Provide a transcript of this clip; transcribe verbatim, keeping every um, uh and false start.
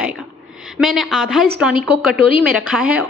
मैंने आधा इस टॉनिक को कटोरी में रखा है।